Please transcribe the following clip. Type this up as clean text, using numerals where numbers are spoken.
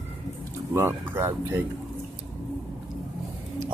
Lump crab cake.